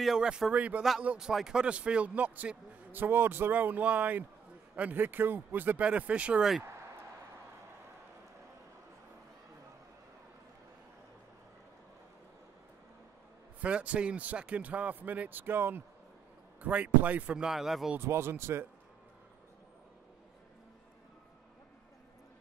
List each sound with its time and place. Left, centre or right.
0.0 s speech: centre
13.6 s speech: centre
17.5 s speech: centre
17.9 s speech: right